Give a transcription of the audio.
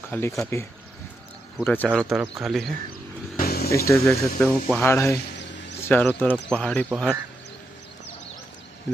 खाली खाली है, पूरा चारों तरफ खाली है। इस टाइप देख सकते हो पहाड़ है, चारों तरफ पहाड़ ही पहाड़।